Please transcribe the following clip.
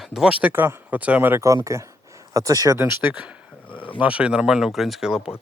Два штика, оце американки, а це ще один штик нашої нормальної української лопати.